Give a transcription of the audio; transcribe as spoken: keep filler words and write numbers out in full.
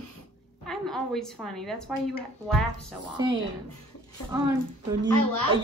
I'm always funny. That's why you laugh so often. Same. I'm funny. I laugh.